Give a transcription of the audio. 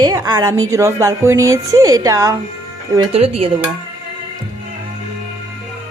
আর আমি যে রস বার করে নিয়েছি এটা এর ভেতরে দিয়ে দেবো।